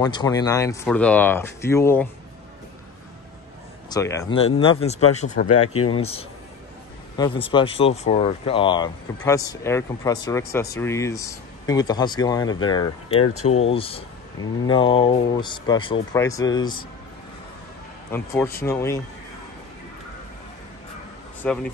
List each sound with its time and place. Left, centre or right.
0.0 s speech: centre
3.9 s speech: centre
5.6 s speech: left
5.9 s speech: centre
18.1 s speech: centre
21.4 s speech: centre